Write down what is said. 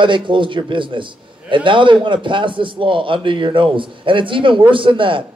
They closed your business. And now they want to pass this law under your nose. And it's even worse than that.